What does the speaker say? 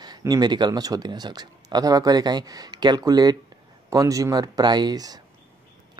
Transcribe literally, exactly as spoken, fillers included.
न्युमेरिकलमा सोधिन सक्छ। अथवा कहिलेकाहीँ calculate consumer price.